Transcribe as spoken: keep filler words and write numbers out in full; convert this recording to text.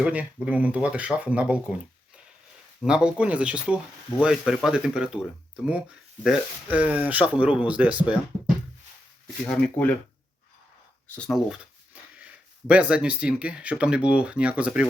Сьогодні будемо монтувати шафу на балконі. На балконі зачасту бувають перепади температури. Тому де, е, шафу ми робимо з Д С П. Такий гарний колір, соснолофт. Без задньої стінки, щоб там не було ніякого запрівання.